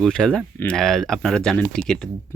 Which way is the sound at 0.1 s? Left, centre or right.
Centre.